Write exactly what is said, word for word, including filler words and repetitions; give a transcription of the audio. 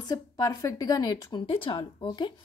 పర్ఫెక్ట్గా నేర్చుకుంటే చాలు. ఓకే.